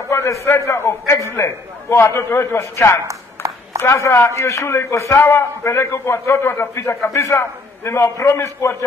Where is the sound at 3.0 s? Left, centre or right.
Right.